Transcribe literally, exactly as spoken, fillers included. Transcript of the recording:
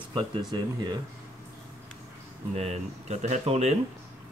Let's plug this in here. And then got the headphone in.